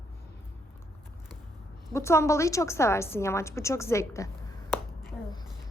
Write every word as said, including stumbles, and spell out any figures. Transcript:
Bu tombalayı çok seversin Yamaç. Bu çok zevkli. Evet.